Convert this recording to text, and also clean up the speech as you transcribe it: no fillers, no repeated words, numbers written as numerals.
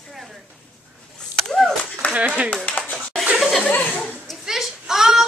Forever. Very good. We fish all.